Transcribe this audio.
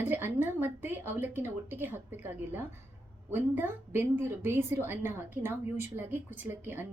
ಅಂದರೆ ಅನ್ನ ಮತ್ತು ಅವಲಕ್ಕಿನ ಒಟ್ಟಿಗೆ ಹಾಕಬೇಕಾಗಿಲ್ಲ. ಒಂದ ಬೇಯಿಸಿರೋ ಅನ್ನ ಹಾಕಿ. ನಾವು ಯೂಶ್ವಲ್ ಆಗಿ ಕುಚಲಕ್ಕಿ ಅನ್ನ.